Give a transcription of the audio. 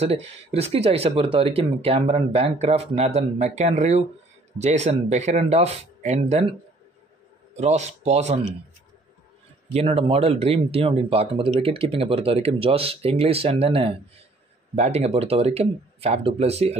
சரி, ரிஸ்கி சாய்ஸை பொறுத்த வரைக்கும் Cameron Bancroft, Nathan McAndrew, Jason Behrendorff and then Ross Parsons. என்னோட model dream team அப்படின்னு பார்க்கும்போது விக்கெட் கீப்பிங்கை பொறுத்த வரைக்கும் Josh English and then பேட்டிங்கை பொறுத்த வரைக்கும் ஃபேப் டுப்ளசி.